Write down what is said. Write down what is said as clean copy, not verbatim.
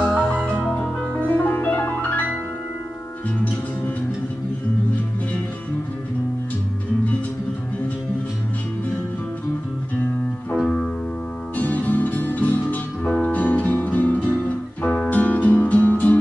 (no speech)